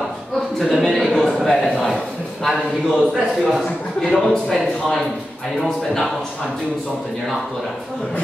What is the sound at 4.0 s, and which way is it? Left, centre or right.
Speech, centre.